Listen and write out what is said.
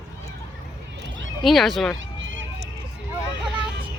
İn o zaman. O kadar.